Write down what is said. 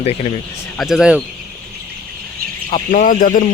দেখে নেবেন। আচ্ছা, যাই হোক, আপনারা যাদের।